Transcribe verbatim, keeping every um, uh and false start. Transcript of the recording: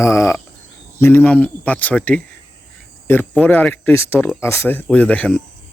Minimum পাঁচ ছয়টি। এরপরে আরেকটি স্তর আছে, ওই যে দেখেন।